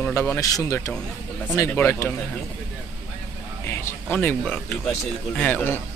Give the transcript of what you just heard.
ওড়নাটা অনেক সুন্দর একটা ওড়না, অনেক বড় একটা ওড়না। হ্যাঁ, এই যে অনেক বড় একটা। দুই পাশে। হ্যাঁ।